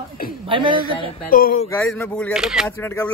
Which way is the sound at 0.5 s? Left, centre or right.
Centre.